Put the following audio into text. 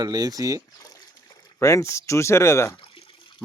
లేచి. ఫ్రెండ్స్ చూశారు కదా.